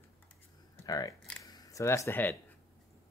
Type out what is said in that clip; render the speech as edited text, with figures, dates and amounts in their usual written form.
All right, so that's the head.